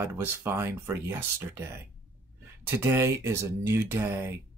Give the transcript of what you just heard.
Was fine for yesterday. Today is a new day.